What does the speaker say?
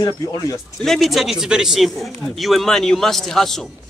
Let me tell you, it's very simple. You a man, you must hustle.